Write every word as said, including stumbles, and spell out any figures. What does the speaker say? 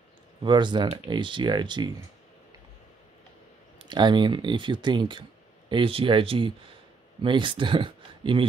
Worse than H G I G. I mean, if you think H G I G makes the image